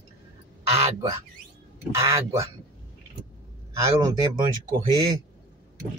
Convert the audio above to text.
Água, água. Água não tem pra onde correr.